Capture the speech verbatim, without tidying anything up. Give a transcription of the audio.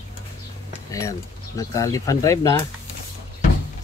Ayan, naka left hand drive na.